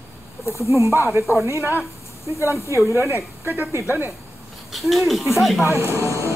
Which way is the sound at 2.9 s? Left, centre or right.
Right.